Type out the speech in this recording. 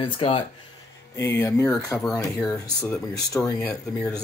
It's got a mirror cover on it here so that when you're storing it, the mirror doesn't